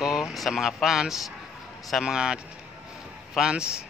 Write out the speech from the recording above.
Ko sa mga fans.